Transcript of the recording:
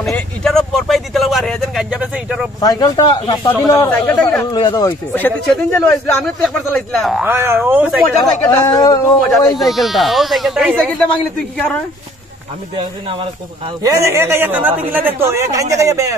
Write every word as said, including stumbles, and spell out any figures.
এটারও বরপাই দিতে লাগবো। আর এজন গাঞ্জা বেছে এটারও সাইকেলটা সপ্তাহ দিন সাইকেলটা লইয়া দেওয়া হইছে। সেদিন সেদিন যে লইছিল, আমি তো একবার চালাইছিলাম। হয় হয়, ও খুব মজার সাইকেলটা, খুব মজার ওই সাইকেলটা। ও সাইকেলটা। এই সাইকেলটা ভাঙলে তুই কি কারণে? আমি দেখছি না, আমার খুব হে হে গাইয়া কানাতে গিলা দেখতো, এ গাঞ্জা গাইয়া।